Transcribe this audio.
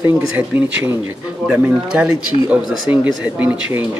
Things had been changed. The mentality of the things had been changed.